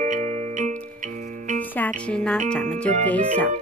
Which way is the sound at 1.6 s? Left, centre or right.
Centre.